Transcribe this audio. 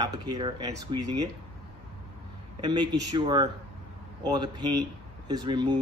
Applicator and squeezing it and making sure all the paint is removed.